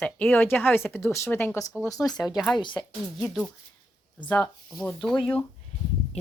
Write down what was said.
І одягаюся, піду швиденько сполоснуся, одягаюся і їду за водою.